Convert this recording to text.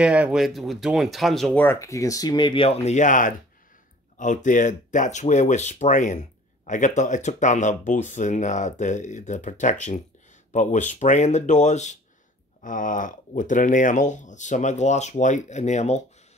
Yeah, we're doing tons of work. You can see maybe out in the yard out there, that's where we're spraying. I took down the booth and the protection, but we're spraying the doors with an enamel, semi-gloss white enamel.